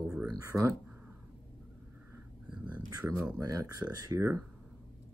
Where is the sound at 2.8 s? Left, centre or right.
Right.